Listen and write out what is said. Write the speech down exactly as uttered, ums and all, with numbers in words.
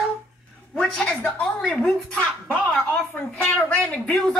Which has the only rooftop bar offering panoramic views.